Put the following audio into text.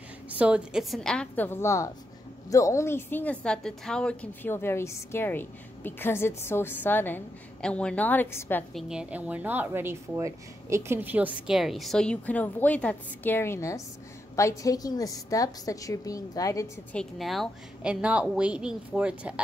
So it's an act of love. The only thing is that the Tower can feel very scary because it's so sudden and we're not expecting it and we're not ready for it. It can feel scary. So you can avoid that scariness by taking the steps that you're being guided to take now and not waiting for it to